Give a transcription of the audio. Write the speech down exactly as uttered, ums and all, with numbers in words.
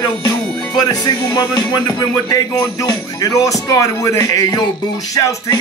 Do. For the single mothers wondering what they gonna do. It all started with an A O boo. Shouts to